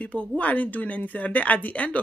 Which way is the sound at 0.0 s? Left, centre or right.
Left.